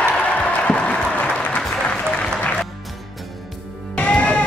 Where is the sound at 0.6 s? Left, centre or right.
Left.